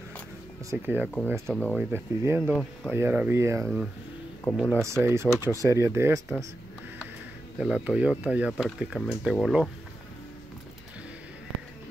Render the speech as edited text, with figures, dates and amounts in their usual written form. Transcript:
Así que ya con esto me voy despidiendo. Ayer habían como unas 6, 8 series de estas de la Toyota, ya prácticamente voló.